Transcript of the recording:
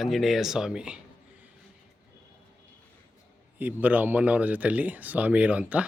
ಆಂಜನೇಯ ಸ್ವಾಮಿ ಇಬ್ಬರು ಅಮ್ಮನವರ ಜೊತೆಯಲ್ಲಿ ಸ್ವಾಮಿ ಇರುವಂಥ.